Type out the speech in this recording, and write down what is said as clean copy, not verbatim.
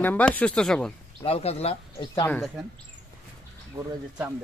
Number, সুস্থ সবল। লাল কাজলা, এই চাম দেখেন, গরুর এই যে চাম।